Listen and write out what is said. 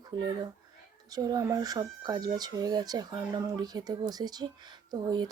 খুলে দাও। চলো, আমার সব কাজ বাজ হয়ে গেছে, এখন আমরা মুড়ি খেতে বসেছি। তো ওই।